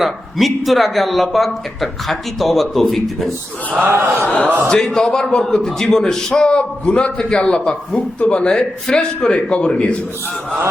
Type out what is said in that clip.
মৃত্যুর আগে আল্লাহ পাক একটা খাঁটি তওবার তৌফিক দিবেন, যেই তওবার বরকতে জীবনের সব গুনাহ থেকে আল্লাহ পাক মুক্ত বানায় ফ্রেশ করে কবরে নিয়ে যাবেন।